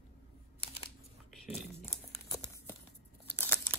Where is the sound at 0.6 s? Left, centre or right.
Centre.